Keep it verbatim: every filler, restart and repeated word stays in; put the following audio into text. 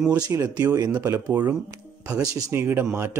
മൂർച്ചയിലെത്തിയോ എന്ന് പലപ്പോഴും ഭഗശിശ്നികയുടെ മാറ്റം.